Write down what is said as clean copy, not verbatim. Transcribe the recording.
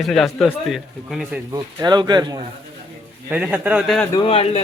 जास्त असतील. 19 आहेत बघ. या लवकर. पहिले 17 होते ना, दोन वाढले.